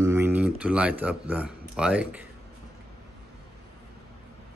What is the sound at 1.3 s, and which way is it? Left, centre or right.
Speech, centre.